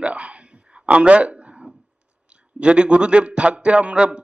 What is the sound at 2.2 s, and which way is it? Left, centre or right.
A man's voice, right.